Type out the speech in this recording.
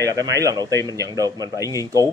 Đây là cái máy lần đầu tiên mình nhận được, mình phải nghiên cứu.